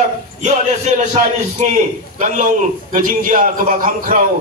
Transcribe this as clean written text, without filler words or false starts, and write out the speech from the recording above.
Ïoh lehse lashai lashisngi kan long ka jingjia kaba kham khraw.